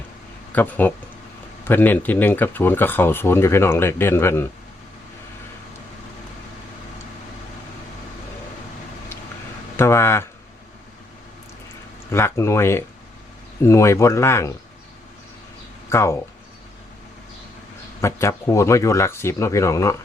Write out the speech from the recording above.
กับ6เพิ่นเน้นที่1กับ0ก็เข้า0อยู่พี่น้องเลขเด่นเพิ่น แต่ว่า หลักหน่วย หน่วยบนล่าง 9บัดจับคู่มาอยู่หลัก10เนาะพี่น้องเนาะ